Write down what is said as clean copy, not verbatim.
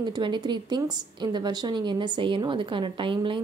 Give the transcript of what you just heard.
நீங்கள் 23 திங்ஸ் இந்த வருஷம் நீங்கள் என்ன செய்யணும், அதுக்கான டைம்லைன்.